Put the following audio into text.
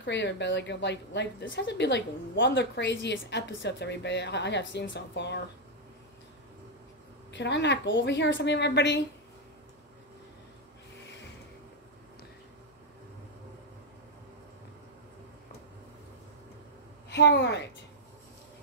Crazy, everybody. Like this has to be like one of the craziest episodes, everybody, I have seen so far. Can I not go over here or something, everybody? Alright.